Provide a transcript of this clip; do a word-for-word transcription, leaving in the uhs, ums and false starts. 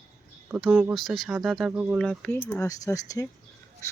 প্রথম অবস্থায় সাদা, তারপর গোলাপি, আস্তে আস্তে।